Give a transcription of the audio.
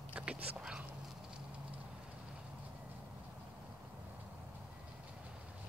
Go get the squirrel.